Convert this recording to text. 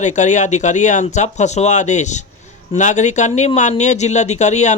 कार्यकारी अधिकारी यांचा फसवा आदेश. नागरिकांनी माननीय जिल्हाधिकारी.